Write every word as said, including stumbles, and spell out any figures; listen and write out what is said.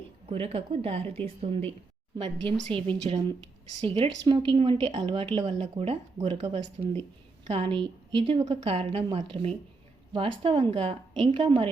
గురకకు దారితీస్తుంది. మద్యం సేవించడం, సిగరెట్ స్మోకింగ్ వంటి అలవాట్ల వల్ల కూడా గురక వస్తుంది. కానీ ఇది ఒక కారణం మాత్రమే. వాస్తవంగా ఇంకా మరి.